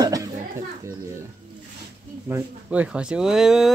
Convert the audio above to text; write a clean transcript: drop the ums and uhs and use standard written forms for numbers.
Oi, khasi, oi, oi.